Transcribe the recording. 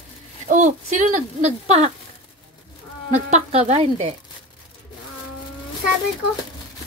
Oh, sino nag-pack? Nag-pack ka ba? Hindi. Sabi ko,